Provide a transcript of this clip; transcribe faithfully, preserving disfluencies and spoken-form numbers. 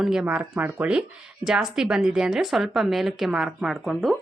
Mark ಮಾಡ್ಕೊಳ್ಳಿ. ಜಾಸ್ತಿ ಬಂದಿದೆ ಅಂದರೆ ಸ್ವಲ್ಪ ಮೇಲಕ್ಕೆ ಮಾರ್ಕ್ ಮಾಡಿಕೊಂಡು.